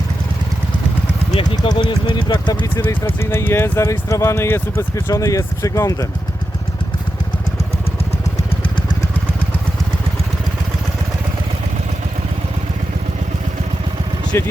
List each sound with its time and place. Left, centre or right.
1.4 s speech: left
2.7 s speech: left
14.3 s speech: left